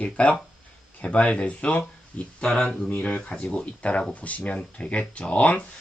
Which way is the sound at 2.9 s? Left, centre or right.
Left.